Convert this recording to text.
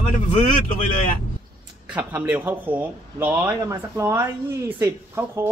มันวืดลงไปเลยอะ ขับความเร็วเข้าโค้ง100ประมาณสัก120เข้าโค้ง